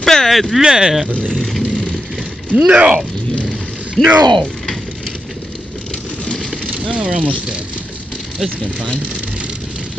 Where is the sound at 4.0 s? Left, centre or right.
Centre.